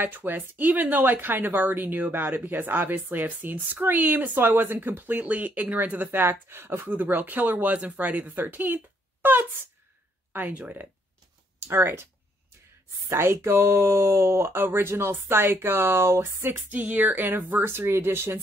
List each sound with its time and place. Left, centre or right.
0.0 s speech: right
6.9 s speech: right
11.6 s speech: right
13.1 s speech: right
16.7 s speech: right